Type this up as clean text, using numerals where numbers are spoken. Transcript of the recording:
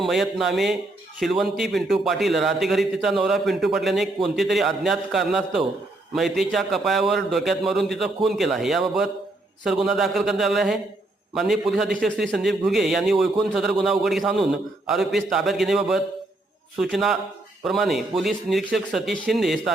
मयत नामे शिलवंती पिंटू पाटील राहते घरी तिचा नवरा पिंटू पाटील याने कोणते तरी अज्ञात कारणास्तव मैतेच्या कपायावर डोक्यात मारून तिचा खून केला आहे. याबाबत सर गुन्हा दाखल करण्यात आला आहे. माननीय पोलीस अधीक्षक श्री संदीप घुगे यांनी ओळखून सदर गुन्हा उघडकीस आणून आरोपीस ताब्यात घेण्याबाबत सूचनाप्रमाणे पोलीस निरीक्षक सतीश शिंदे.